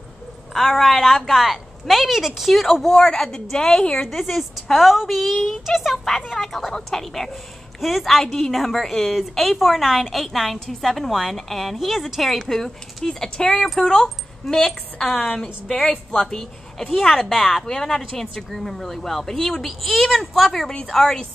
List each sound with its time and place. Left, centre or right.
0.6 s a woman's voice: centre
2.9 s a woman's voice: centre
3.9 s a woman's voice: centre